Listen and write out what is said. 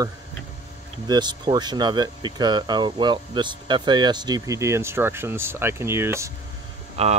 This portion of it because, well, this FASDPD instructions I can use.